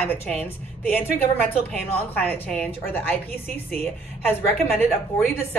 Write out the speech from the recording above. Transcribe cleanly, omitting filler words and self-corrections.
Climate change, the Intergovernmental Panel on Climate Change, or the IPCC, has recommended a 40 to